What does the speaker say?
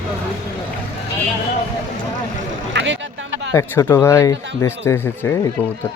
এক ছোট ভাই বেচতে এসেছে এই কবুতর।